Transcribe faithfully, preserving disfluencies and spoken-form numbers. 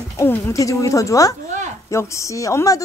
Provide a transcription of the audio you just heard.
어, 돼지고기 더 좋아? 좋아. 역시 엄마도.